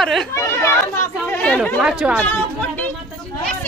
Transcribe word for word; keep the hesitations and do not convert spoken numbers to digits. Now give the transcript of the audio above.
चलो नाचो आप।